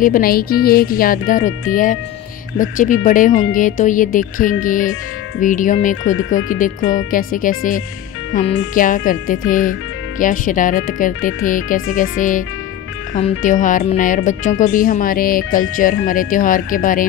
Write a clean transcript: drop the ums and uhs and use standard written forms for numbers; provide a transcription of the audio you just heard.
बनाई कि ये एक यादगार होती है। बच्चे भी बड़े होंगे तो ये देखेंगे वीडियो में खुद को कि देखो कैसे कैसे हम क्या करते थे, क्या शरारत करते थे, कैसे कैसे हम त्यौहार मनाए, और बच्चों को भी हमारे कल्चर, हमारे त्यौहार के बारे।